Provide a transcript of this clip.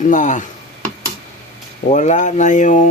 Na. Wala na yung